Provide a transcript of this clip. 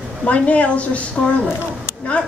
My nails are scarlet, not